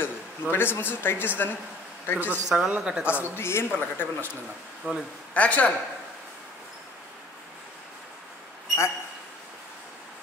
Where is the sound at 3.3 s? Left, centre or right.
Left.